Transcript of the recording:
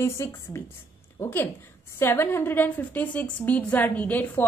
6 bits. Okay, 756 bits are needed for